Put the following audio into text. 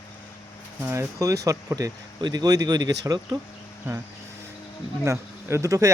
হ্যাঁ, খুবই শর্টফটে। ওইদিকে ওইদিকে ওইদিকে ছাড়ো একটু। হ্যাঁ, না, দুটোকে।